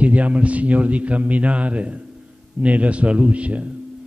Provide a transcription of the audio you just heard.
Chiediamo al Signore di camminare nella sua luce.